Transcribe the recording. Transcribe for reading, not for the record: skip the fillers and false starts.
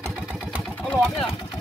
เอาหลอดเนี่ย